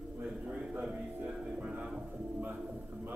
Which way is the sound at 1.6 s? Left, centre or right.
Centre.